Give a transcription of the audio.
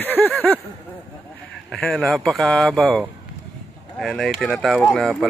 Ayan, napakahaba oh. Ayan ay tinatawag na.